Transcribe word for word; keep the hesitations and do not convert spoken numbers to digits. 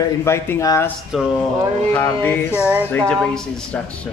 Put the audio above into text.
Inviting us to have this radio-based instruction.